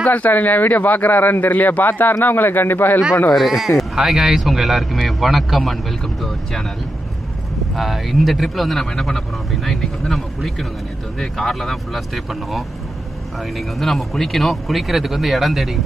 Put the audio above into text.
மு.க. ஸ்டாலின் என் video பார்க்குறாரான்னு தெரியலையா, பார்த்தாருன்னா உங்களுக்கு கண்டிப்பாக ஹெல்ப் பண்ணுவார். ஹாய் காய்ஸ், உங்கள் எல்லாருக்குமே வணக்கம் and welcome to our channel. இந்த ட்ரிப்பில் வந்து நம்ம என்ன பண்ண போகிறோம் அப்படின்னா, இன்றைக்கி வந்து நம்ம குளிக்கணுங்க. நேற்று வந்து காரில் தான் ஃபுல்லாக ஸ்டே பண்ணுவோம். இன்றைக்கி வந்து நம்ம குளிக்கணும். குளிக்கிறதுக்கு வந்து இடம் தேடி.